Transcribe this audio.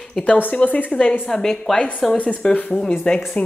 Então, se vocês quiserem saber quais são esses perfumes, né, que se